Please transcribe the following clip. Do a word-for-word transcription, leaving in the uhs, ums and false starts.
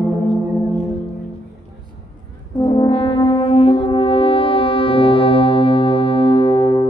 (no speech)